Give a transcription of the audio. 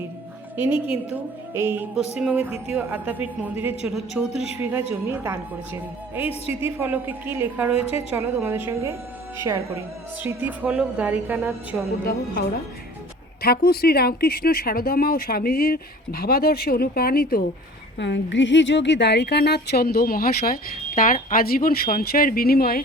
ইনি কিন্তু এই পশ্চিমবঙ্গের দ্বিতীয় আদ্যাপীঠ মন্দিরের জন্য 34 বিঘা জমি দান করেছেন। এই স্মৃতিফলকে কি লেখা রয়েছে চলো তোমাদের সঙ্গে শেয়ার করি। স্মৃতিফলক দ্বারিকানাথ চন্দ্র, হাওড়া। ঠাকুর শ্রী রামকৃষ্ণ সারদামা ও স্বামীজির ভাবাদর্শে অনুপ্রাণিত গৃহযোগী দ্বারিকানাথ চন্দ্র মহাশয় তার আজীবন সঞ্চয়ের বিনিময়ে।